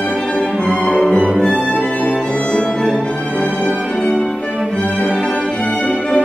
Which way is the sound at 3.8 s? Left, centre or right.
Centre.